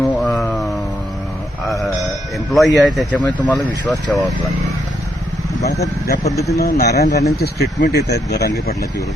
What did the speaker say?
Employee आहे, त्याच्यामुळे तुम्हाला विश्वास ठेवावाच लागतो. बाळासाहेब, ज्या पद्धतीनं नारायण राणेंचे स्टेटमेंट येत आहेत जरांगे पाटलाच्या विरोधात.